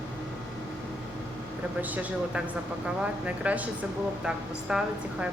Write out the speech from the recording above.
Треба ще ж його так запакувати. Найкраще це було б так поставити, хай.